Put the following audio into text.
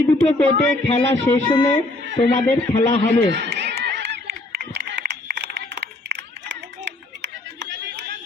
দুটো কোর্টে খেলা শেষ হলে তোমাদের খেলা হবে।